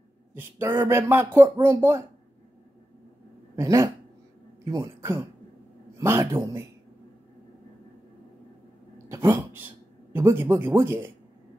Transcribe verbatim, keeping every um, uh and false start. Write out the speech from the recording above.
Disturbing my courtroom, boy. And now, you wanna come my domain. The Bronx. The boogie boogie woogie.